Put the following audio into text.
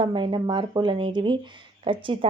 మార్పులు అనేటివి ఖచ్చితంగా.